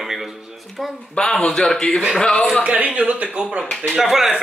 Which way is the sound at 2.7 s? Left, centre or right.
Right.